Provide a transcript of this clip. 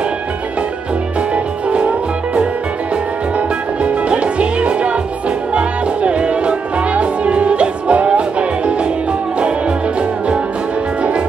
The teardrops and laughter will pass through this world hand in hand.